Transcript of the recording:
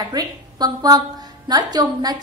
Rick, vân vân. Nói chung nó.